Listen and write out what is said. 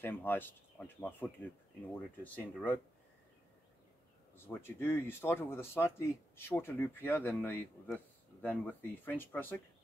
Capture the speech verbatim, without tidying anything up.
Klemheist onto my foot loop in order to ascend the rope. This is what you do. You start off with a slightly shorter loop here than, the, with, than with the French Prusik.